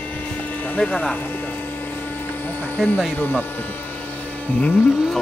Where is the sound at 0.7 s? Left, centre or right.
Left.